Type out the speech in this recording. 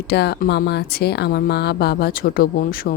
এটা মামা আছে, আমার মা, বাবা, ছোট বোন।